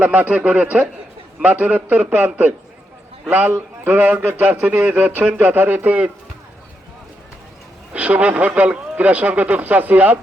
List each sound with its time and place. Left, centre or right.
0.0 s a man's voice: right
7.9 s a man's voice: right